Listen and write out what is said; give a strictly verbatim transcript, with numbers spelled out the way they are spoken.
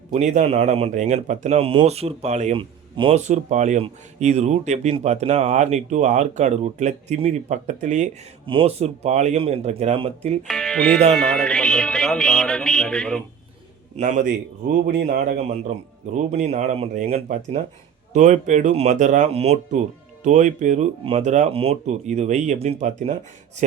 புனிதா நாடகமன்றம் எங்கன்னு பார்த்தீங்கன்னா மோசூர் பாளையம். மோசூர் பாளையம். இது ரூட் எப்படின்னு பார்த்தீங்கன்னா ஆர்னி டு ஆற்காடு ரூட்டில் திமிரி பக்கத்திலேயே மோசூர் பாளையம் என்ற கிராமத்தில் புனிதா நாடக மன்றத்தினால் நாடகம் நடைபெறும். நமது ரூபிணி நாடக மன்றம். ரூபிணி நாடக மன்றம் எங்கன்னு பார்த்தீங்கன்னா தோய்பேடு மதுரா மோட்டூர். தோய்பேரு மதுரா மோட்டூர். இது வை எப்படின்னு பார்த்தீங்கன்னா.